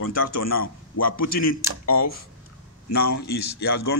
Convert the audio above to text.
Contactor now. We are putting it off. Now it has gone.